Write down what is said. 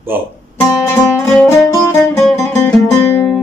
باو.